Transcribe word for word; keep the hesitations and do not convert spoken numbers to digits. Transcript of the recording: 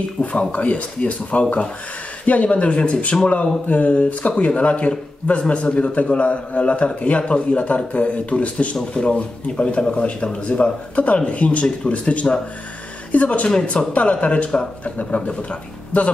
I U V-ka jest, jest U V-ka. Ja nie będę już więcej przymulał, yy, wskakuję na lakier, wezmę sobie do tego la-, latarkę Yato i latarkę turystyczną, którą nie pamiętam, jak ona się tam nazywa, totalny Chińczyk, turystyczna. I zobaczymy, co ta latareczka tak naprawdę potrafi. Do zobaczenia.